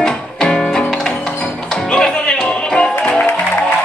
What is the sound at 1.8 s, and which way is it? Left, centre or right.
Music, centre.